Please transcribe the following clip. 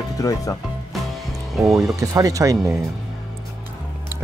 이렇게 들어있어. 오, 이렇게 살이 차 있네.